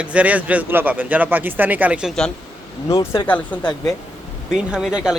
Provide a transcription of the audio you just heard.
Luxurious ড্রেসগুলো পাবেন। যারা পাকিস্তানি কালেকশন চান, নোটসের কালেকশন থাকবে, বিন হামিদের।